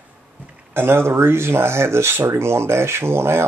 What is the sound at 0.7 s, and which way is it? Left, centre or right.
Speech, right.